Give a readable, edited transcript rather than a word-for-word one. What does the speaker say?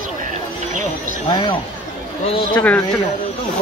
没有，这个。